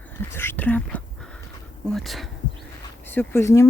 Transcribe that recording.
Це ж треба. От. Все познімала.